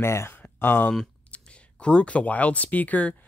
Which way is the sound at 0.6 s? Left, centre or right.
Left.